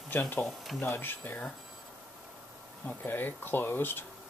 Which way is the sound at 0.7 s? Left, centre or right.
Left.